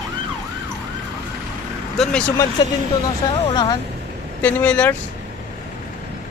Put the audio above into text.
Doon may sumadsa din doon sa unahan. 10-wheelers.